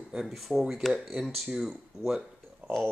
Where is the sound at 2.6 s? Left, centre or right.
Right.